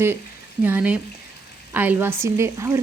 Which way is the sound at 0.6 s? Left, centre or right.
Centre.